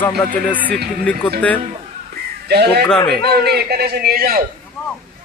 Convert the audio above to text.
আমরা চলে এসেছি পিকনিক করতে প্রোগ্রামে। এখানে এসে নিয়ে যাও।